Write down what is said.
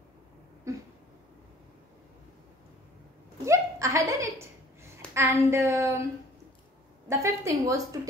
Yep, I had done it. And the fifth thing was to